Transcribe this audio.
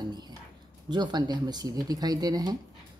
है। जो फंदे हमें सीधे दिखाई दे रहे हैं।